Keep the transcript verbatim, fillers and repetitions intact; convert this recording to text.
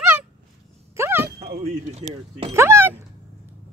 Come on. Come on. I'll leave it here. See what Come on.